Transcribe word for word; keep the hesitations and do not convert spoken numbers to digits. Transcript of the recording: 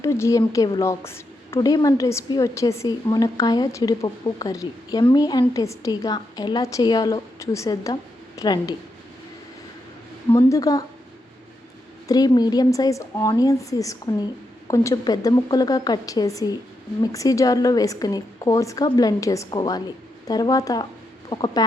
To G M K vlogs. Today మన recipe వచ్చేసి మునక్కాయ జీడిపప్పు curry. Yummy and టేస్టీగా ఎలా చేయాలో చూసేద్దాం రండి. ముందుగా three medium size onions తీసుకుని కొంచెం పెద్ద ముక్కలుగా కట్ చేసి మిక్సీ జార్లో వేసుకుని కోర్స్గా బ్లెండ్ చేసుకోవాలి. తర్వాత ఒక ప్యాన్.